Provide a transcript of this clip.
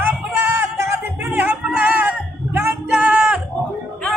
Berat, jangan dipilih berat. Ganjar.